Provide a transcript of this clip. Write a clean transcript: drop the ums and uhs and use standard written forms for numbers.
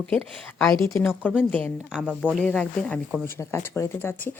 আইডিতে নক করবেন, দেন আমার বলে রাখবেন আমি কমিশনের কাজ করাতে যাচ্ছি।